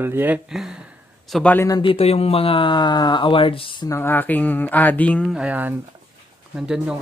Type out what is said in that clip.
Yeah. So bali nandito yung mga awards ng aking ading. Ayan. Nandyan yung